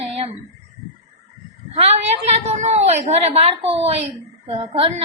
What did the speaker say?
એમ. હાવ એકલા તો ન હોય, ઘરે બાળકો હોય, ઘરના.